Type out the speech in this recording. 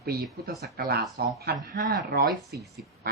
ปีพุทธศักราช 2548